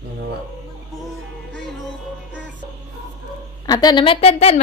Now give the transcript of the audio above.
นั่นแหละ อ่ะ เต้นนะแม่ เต้น เต้น